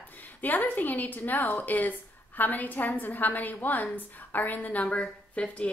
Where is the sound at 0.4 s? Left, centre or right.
Left.